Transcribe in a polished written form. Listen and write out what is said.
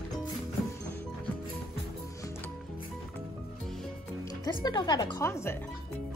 This one don't got a closet.